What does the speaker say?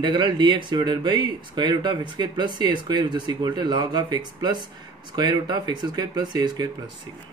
Integral dx divided by square root of x square plus a square, which is equal to log of x plus square root of x square plus a square plus c.